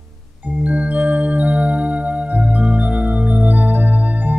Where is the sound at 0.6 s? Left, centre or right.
Right.